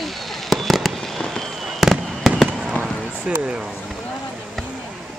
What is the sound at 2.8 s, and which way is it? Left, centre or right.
Basketball bounce, left.